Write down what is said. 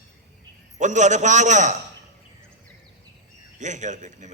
ಒಂದು ಅನುಭವ. ಏನ್ ಹೇಳ್ಬೇಕು ನಿಮಗೆ?